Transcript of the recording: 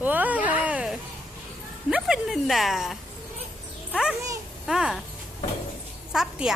ஓஹோ, என்ன பண்ணுந்த? ஆ, சாப்பிட்டியா?